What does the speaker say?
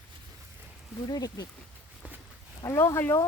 ดูด้วยเด็กๆ ฮัลโหล ฮัลโหล